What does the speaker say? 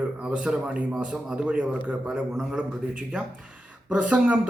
അവസരമാണ് ഈ മാസം. അതുവഴി അവർക്ക് പല ഗുണങ്ങളും പ്രതീക്ഷിക്കാം. പ്രസംഗം.